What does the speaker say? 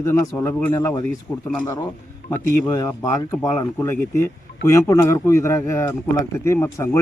ಇದನ್ನು ಸೌಲಭ್ಯಗಳನ್ನೆಲ್ಲ ಒದಗಿಸಿ ಕೊಡ್ತಾನಂದಾರು. ಮತ್ತು ಈ ಭಾಗಕ್ಕೆ ಭಾಳ ಅನುಕೂಲ ಆಗೈತಿ. ಕುವೆಂಪು ನಗರಕ್ಕೂ ಇದ್ರಾಗ ಅನುಕೂಲ ಆಗ್ತೈತಿ. ಮತ್ತು ಸಂಗೊಳ್ಳಿ.